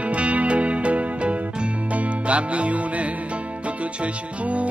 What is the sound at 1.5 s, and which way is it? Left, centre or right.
Music, right.